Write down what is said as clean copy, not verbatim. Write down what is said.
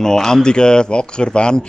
Noch Endingen, Wacker, Bern.